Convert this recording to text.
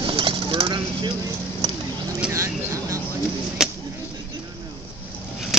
Bird on the ceiling. I mean, I'm not watching.